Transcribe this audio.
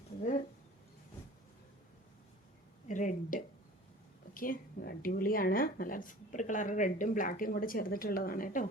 ഇത് red. Okay, അടിപൊളിയാണ്. നല്ല സൂപ്പർ കളർ റെഡും ബ്ലാക്കും കൂടെ ചേർന്നിട്ടുള്ളതാണ് കേട്ടോ.